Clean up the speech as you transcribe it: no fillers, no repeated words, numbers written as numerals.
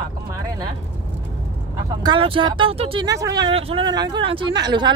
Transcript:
Kemarin ah. Kalau jatuh tuh Cina selalu orang Cina loh.